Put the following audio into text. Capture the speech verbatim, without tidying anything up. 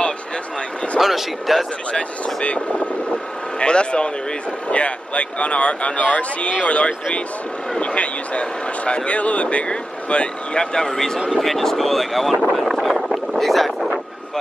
Oh, she doesn't like these. Oh no, she doesn't like Two sizes too big. And, uh, Well, that's the only reason. Yeah, like on our on the R C or the R threes, you can't use that much tire. Get a little bit bigger, but you have to have a reason. You can't just go like, I want a better tire. Exactly.